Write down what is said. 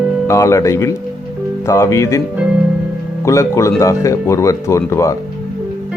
நாளடைவில் தாவீதின் குலக்கொழுந்தாக ஒருவர் தோன்றுவார்.